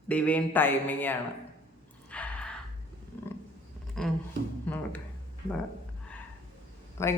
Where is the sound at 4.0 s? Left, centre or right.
Centre.